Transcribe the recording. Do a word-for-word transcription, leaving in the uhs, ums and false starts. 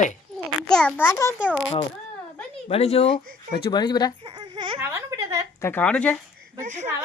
હવ. બની જવું બચ્ચું, બની જવું બેટા. ખાવાનું બેટા તાર? તારે ખાવાનું છે? બચ્ચું.